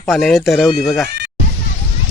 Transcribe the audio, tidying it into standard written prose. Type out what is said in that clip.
पाण्याने तरवली बघा.